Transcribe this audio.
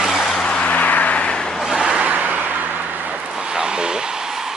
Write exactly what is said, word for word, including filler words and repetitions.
ครับมะขามหมู